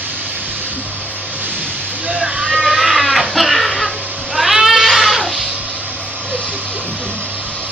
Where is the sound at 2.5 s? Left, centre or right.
Centre.